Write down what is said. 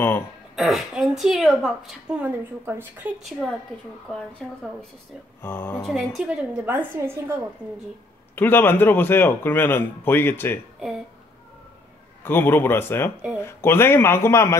NT로 막 작품 만들면 좋을까 아니면 스크래치로 하는 게 좋을까 생각하고 있었어요. 근데 저는 NT가 좋은데 만씀의 생각 어떤지. 둘 다 만들어 보세요. 그러면은 보이겠지? 예. 그거 물어보러 왔어요? 예. 고생이 많구만.